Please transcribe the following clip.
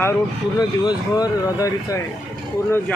हा रोड पूर्ण दिवसभर रहदारीचा आहे, पूर्ण.